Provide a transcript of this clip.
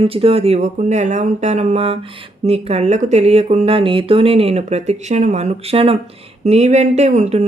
మంచిదో అది ఇవ్వకుండా ఎలా ఉంటానమ్మా? నీ కళ్ళకు తెలియకుండా నీతోనే నేను ప్రతిక్షణం అనుక్షణం నీ వెంటే ఉంటున్నాను.